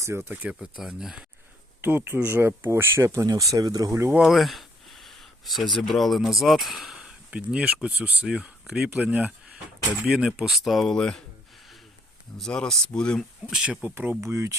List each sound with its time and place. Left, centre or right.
0.0 s speech: right
0.6 s speech: centre
1.8 s speech: right
3.1 s speech: right
4.2 s speech: centre
9.0 s speech: centre
10.4 s speech: centre
10.9 s speech: centre
12.4 s speech: centre
13.5 s speech: centre
13.8 s speech: right
14.2 s speech: right